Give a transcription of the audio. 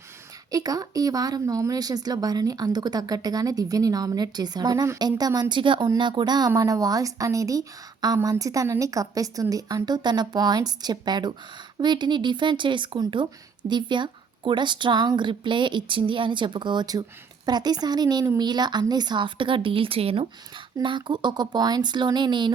ఇక ఈ వారం నామినేషన్స్లో భరణి అందుకు తగ్గట్టుగానే దివ్యని నామినేట్ చేశాడు. మనం ఎంత మంచిగా ఉన్నా కూడా మన వాయిస్ అనేది ఆ మంచితనాన్ని కప్పేస్తుంది అంటూ తన పాయింట్స్ చెప్పాడు. వీటిని డిఫెండ్ చేసుకుంటూ దివ్య కూడా స్ట్రాంగ్ రిప్లై ఇచ్చింది అని చెప్పుకోవచ్చు. ప్రతిసారి నేను మీలా అన్నీ సాఫ్ట్గా డీల్ చేయను. నాకు ఒక పాయింట్స్లోనే నేను.